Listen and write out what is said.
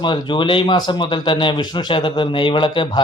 July മാസം മുതൽ തന്നെ വിഷ്ണു ക്ഷേത്രത്തിൽ നെയ്വിളക്ക്.